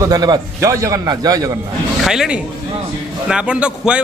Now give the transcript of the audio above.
ଧନ୍ୟବାଦ। ଜୟ ଜଗନ୍ନାଥ, ଜୟ ଜଗନ୍ନାଥ। ଖାଇଲେଣି ନା? ଆପଣ ତ ଖୁଆଇ।